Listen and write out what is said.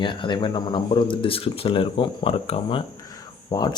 அதே மாதிரி நம்ம நம்பர் வந்து டிஸ்கிரிப்ஷனில் இருக்கும். மறக்காமல்.